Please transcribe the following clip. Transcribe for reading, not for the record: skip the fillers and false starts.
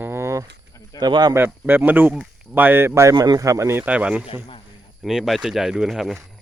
แต่ว่าแบบมาดูใบมันครับ อันนี้ไต้หวัน ใหญ่มากเลยนะครับ อันนี้ใบจะใหญ่ดูนะครับ